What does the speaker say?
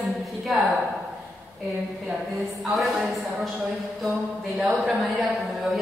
Simplificado. Espérate, ahora te desarrollo esto de la otra manera como lo había.